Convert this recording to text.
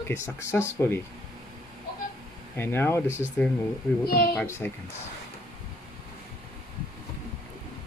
Okay, successfully. And now the system will reboot in 5 seconds.